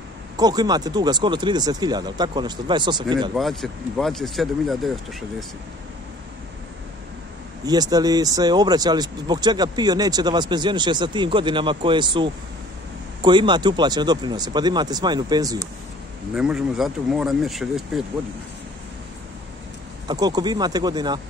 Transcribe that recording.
Koliko imate duga? Skoro 30.000, tako nešto, 28.000? Ne, 27.960. Jeste li se obraćali, zbog čega PIO neće da vas penzioniše sa tim godinama koje imate uplaćene doprinose, pa da imate smanjenu penziju? Ne možemo, zato moram imati 65 godina. A koliko vi imate godina?